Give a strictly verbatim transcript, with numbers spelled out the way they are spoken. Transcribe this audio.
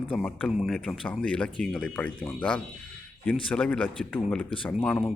மக்கள் முன்னேற்றம் சார்ந்த இலக்கியங்களை படைத்து வந்தால் என் செலவில் அச்சிட்டு உங்களுக்கு சன்மானமும்.